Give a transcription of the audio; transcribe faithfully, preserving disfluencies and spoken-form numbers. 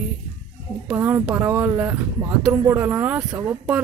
இப்போ தான் பரவாயில்ல. பாத்ரூம் போடலாம் சிவப்பாக.